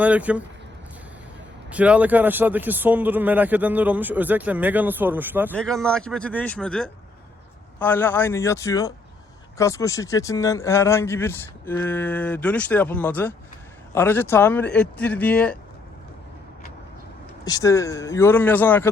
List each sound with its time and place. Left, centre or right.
0.0 s a man's voice: centre
1.7 s a man's voice: centre
5.5 s a man's voice: centre
17.4 s speech: centre